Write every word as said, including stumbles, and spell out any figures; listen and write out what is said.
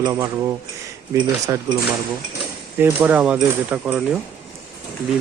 মারবো, বিমের সাইডগুলো মারবো। এরপরে আমাদের যেটা করণীয়, বিম।